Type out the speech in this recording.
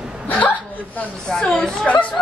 So stressful.